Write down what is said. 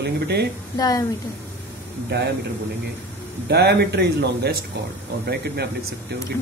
बोलेंगे बेटे? Diameter. Diameter बोलेंगे। Diameter is longest chord, और ब्रैकेट में आप लिख सकते हो कि।